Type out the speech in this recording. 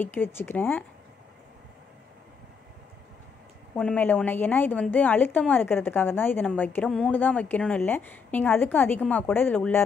அடுக்கி வச்சுக்கிறேன் ஒன்று மேலே ஒன்று. ஏன்னா இது வந்து அழுத்தமாக இருக்கிறதுக்காக தான் இதை நம்ம வைக்கிறோம். 3 தான் வைக்கணும்னு இல்லை, நீங்கள் அதுக்கும் அதிகமாக கூட இதில் உள்ளார.